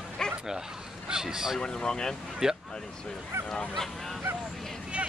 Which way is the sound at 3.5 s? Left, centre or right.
Centre.